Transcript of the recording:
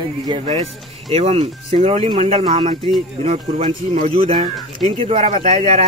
विजय वैश्य एवं सिंगरौली मंडल महामंत्री विनोद कुरवंशी मौजूद हैं। इनके द्वारा बताया जा रहा